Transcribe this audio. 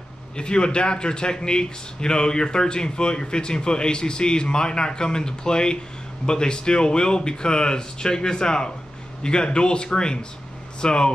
If you adapt your techniques, you know, your 13 foot, your 15 foot ACCs might not come into play, but they still will, because check this out. You got dual screens. So